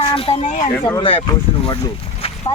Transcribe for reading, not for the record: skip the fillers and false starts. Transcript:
అంతనే. ఎన్ని రోజులే పోసిన వడ్లు?